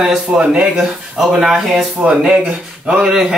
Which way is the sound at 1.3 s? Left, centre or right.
Centre.